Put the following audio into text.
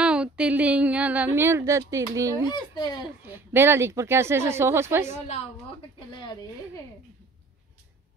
Tilín, a la mierda, Tilín. Ve, Lick, ¿por qué hace esos ojos, pues? La boca que le dije.